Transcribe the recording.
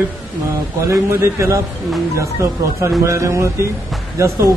कॉलेजमध्ये त्याला जास्त प्रोत्साहन मिळाल्यामुळे ती जास्त.